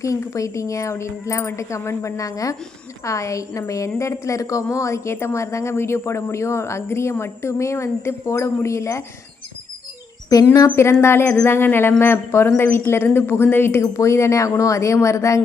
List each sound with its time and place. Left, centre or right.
0.0 s a woman's voice: left
10.3 s a woman's voice: left
11.0 s a woman's voice: left
13.8 s speech: left